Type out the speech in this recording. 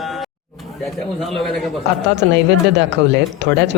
आताच नैवेद्य दाखवले, थोड्याच.